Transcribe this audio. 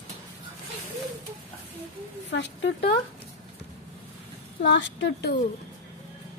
First two, last two.